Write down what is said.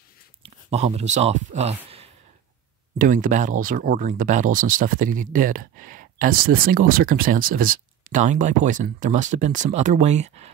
Muhammad was off doing the battles or ordering the battles and stuff that he did. As to the single circumstance of his dying by poison, there must have been some other way.